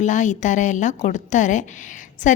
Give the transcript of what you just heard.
ಈ ಥರ ಎಲ್ಲ ಕೊಡ್ತಾರೆ. ಸರಿ.